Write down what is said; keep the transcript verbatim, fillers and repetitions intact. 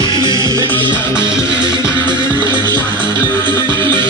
Lick, lick shot, lick, lick, lick, lick, lick, lick shot, lick, lick, lick.